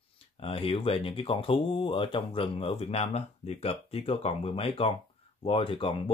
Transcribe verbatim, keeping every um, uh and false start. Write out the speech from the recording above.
à, hiểu về những cái con thú ở trong rừng ở Việt Nam đó, thì cọp chỉ có còn mười mấy con, voi thì còn.